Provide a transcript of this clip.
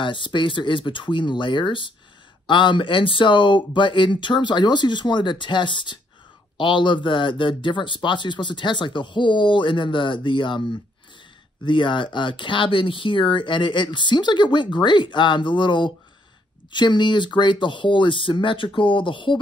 space there is between layers. And so, but in terms, I mostly just wanted to test all of the different spots you're supposed to test, like the hole and then the cabin here. And it seems like it went great. The little chimney is great. The hole is symmetrical. The whole